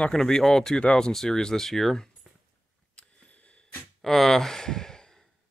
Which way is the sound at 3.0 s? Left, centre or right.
Left.